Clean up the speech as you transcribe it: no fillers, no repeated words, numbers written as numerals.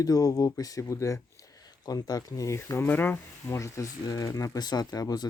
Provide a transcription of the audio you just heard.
Відео в описі буде контактні їх номера. Можете написати або.